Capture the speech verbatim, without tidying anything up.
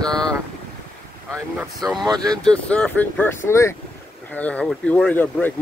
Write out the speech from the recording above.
Uh, I'm not so much into surfing personally. I would be worried I'd break